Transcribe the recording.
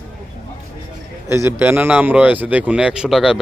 এই যে ব্যানানা আম রয়েছে দেখুন, 100 টাকায়।